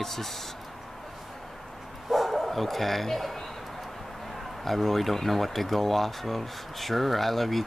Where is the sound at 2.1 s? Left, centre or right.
Centre.